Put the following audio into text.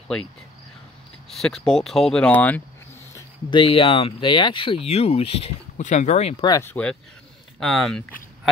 Plate. 6 bolts hold it on. They actually used, which I'm very impressed with, I